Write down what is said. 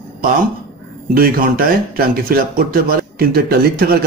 Pump 2 ঘন্টায় ট্যাঙ্কি fill up করতে পারে, কিন্তু একটা লিক থাকার।